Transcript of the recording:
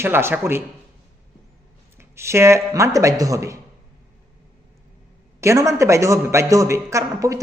ইনশাআল্লাহ আশা করি সে মানতে বাধ্য হবে। কেন মানতে বাধ্য হবে? কারণ পবিত্র।